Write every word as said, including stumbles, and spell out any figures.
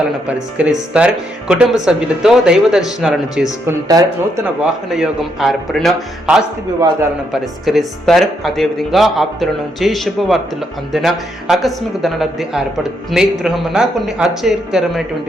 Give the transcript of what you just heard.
పరిష్కరిస్తారు. కుటుంబ సభ్యులతో దైవ దర్శనాలను చేసుకుంటారు. నూతన వాహన యోగం ఏర్పడిన ఆస్తి వివాదాలను పరిష్కరిస్తారు. అదేవిధంగా ఆప్తుల నుంచి శుభవార్తలు అందిన ఆకస్మిక ధనలబ్ధి ఏర్పడుతుంది. గృహమున కొన్ని ఆశ్చర్యకరమైనటువంటి.